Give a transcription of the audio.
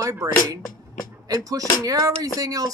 My brain and pushing everything else.